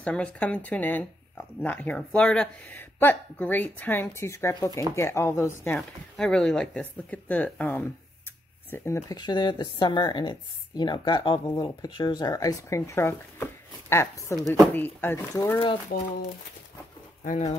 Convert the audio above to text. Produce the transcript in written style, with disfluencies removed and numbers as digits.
Summer's coming to an end. Not here in Florida, but great time to scrapbook and get all those down. I really like this. Look at the, is it in the picture there? The summer, and it's, you know, got all the little pictures. Our ice cream truck. Absolutely adorable. I know.